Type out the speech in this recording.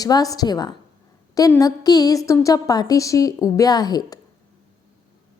विश्वास ठेवा, ते नक्कीच तुमच्या पाठीशी उभे आहेत.